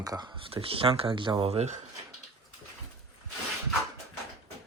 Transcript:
W tych ściankach działowych.